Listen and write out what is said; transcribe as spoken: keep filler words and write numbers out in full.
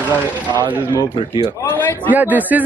Ours is more prettier. Yeah, this is.